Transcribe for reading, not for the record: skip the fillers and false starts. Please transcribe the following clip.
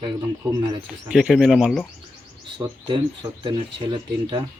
একদম খুব মেরেছে স্যার। কে কে মিলে মারলো? সত্যেন, সত্যেনের ছেলে তিনটা।